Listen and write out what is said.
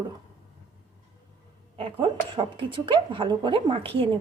এখন সব কিছুকে ভালো করে মাখিয়ে নেব।